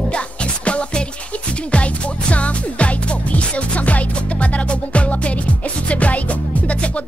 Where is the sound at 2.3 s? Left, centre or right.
Left.